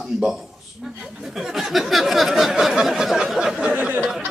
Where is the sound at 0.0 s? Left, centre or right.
Centre.